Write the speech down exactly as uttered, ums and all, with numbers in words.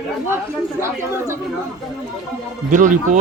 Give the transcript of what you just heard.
Bureau report.